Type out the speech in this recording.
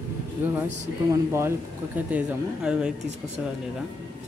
ఇగో guys, ఇప్పుడు మనం ball కుక్కకి అయితే వేద్దాము, అది అయితే తీసుకొస్తుందా లేదా.